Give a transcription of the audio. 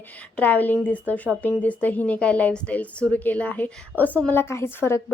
Travelling दिसतं, shopping दिसतं, हिने काय लाईफस्टाईल सुरू केलं आहे, असं मला काहीच फरक.